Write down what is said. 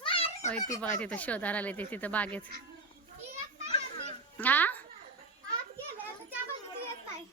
होय, ती बघा तिथं शोधायला आले ते तिथं बागेत. हा. आत गेले, त्या बाजूला येत नाही.